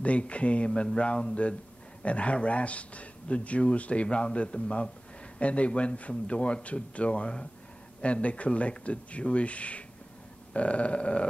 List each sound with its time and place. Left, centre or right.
0.0 s a man's voice: left